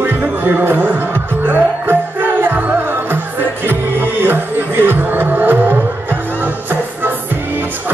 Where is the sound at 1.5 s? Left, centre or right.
Right.